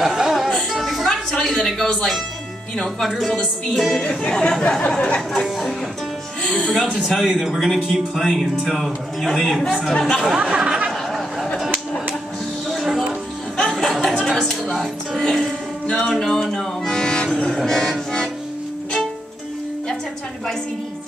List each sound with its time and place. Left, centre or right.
0.0 s music: centre
1.3 s speech: centre
3.3 s speech: centre
4.8 s speech: left
6.4 s speech: centre
10.3 s speech: right
13.6 s music: centre
14.2 s a sound: centre
14.7 s speech: centre
15.9 s music: centre
17.6 s speech: centre